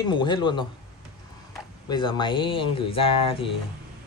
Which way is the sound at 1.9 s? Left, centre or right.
Centre.